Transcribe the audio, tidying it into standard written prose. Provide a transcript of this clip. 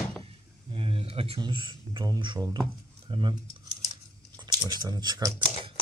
Akümüz dolmuş oldu. Hemen kutup başlarını çıkarttık.